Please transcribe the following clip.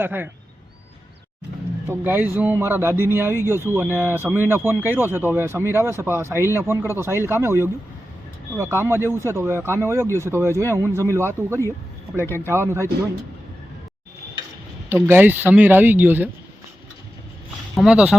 થાય. તો ગાઈઝ, હું મારા દાદીની આવી ગયો છું અને સમીરને ફોન કર્યો છે, તો હવે સમીર આવે છે, પણ સાહિલને ફોન કર્યો તો સાહિલ કામે વયો ગયો. હવે કામ જ એવું છે, તો હવે કામે વયો ગયો છે. તો હવે જોઈએ, હું ને સમીર વાતું કરીએ, આપણે ક્યાંક જવાનું થાય તો જોઈએ. તો ગાઈઝ, સમીર આવી ગયો છે. આમાં તો.